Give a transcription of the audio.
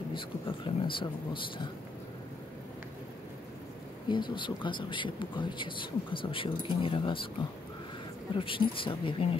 Biskupa Klemensa Augusta. Jezus ukazał się, Bóg Ojciec ukazał się Eugenie Ravasco w rocznicę objawienia.